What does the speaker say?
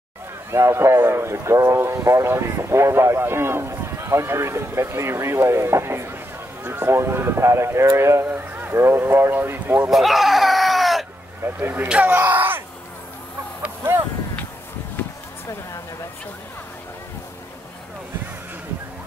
Now calling the girls varsity 4x200 medley relay. Please report to the paddock area. Girls varsity 4x200 medley relay. Come on! It's right around there, but.